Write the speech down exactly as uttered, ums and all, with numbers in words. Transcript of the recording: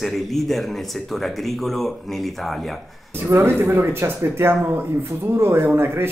Essere leader nel settore agricolo nell'Italia. Sicuramente quello che ci aspettiamo in futuro è una crescita.